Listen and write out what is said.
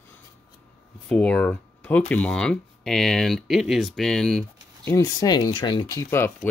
for Pokemon, and it has been insane trying to keep up